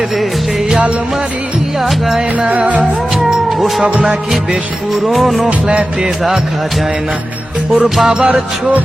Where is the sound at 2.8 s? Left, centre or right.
Centre.